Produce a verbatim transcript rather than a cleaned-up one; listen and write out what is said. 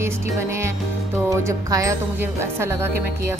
Tasty बने हैं। तो जब खाया तो मुझे ऐसा लगा कि मैं के।